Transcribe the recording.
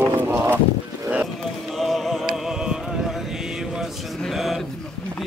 الله.